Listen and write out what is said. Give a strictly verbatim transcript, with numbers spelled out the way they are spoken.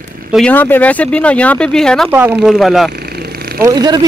तो यहाँ पे वैसे भी ना, यहाँ पे भी है ना बाग अमरूद वाला, और इधर भी।